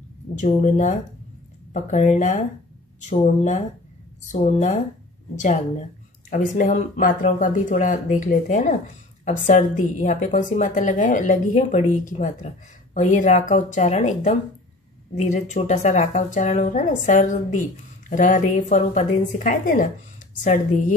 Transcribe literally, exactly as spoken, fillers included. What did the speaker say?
जोड़ना, पकड़ना, छोड़ना, सोना, जागना। अब इसमें हम मात्राओं का भी थोड़ा देख लेते हैं ना। अब सर्दी, यहाँ पे कौन सी मात्रा लगाए लगी है? बड़ी की मात्रा। और ये रा का उच्चारण एकदम धीरे, छोटा सा रा का उच्चारण हो रहा है ना, सर्दी। र रे फरो पदेन सिखाए थे ना, सर्दी। ये।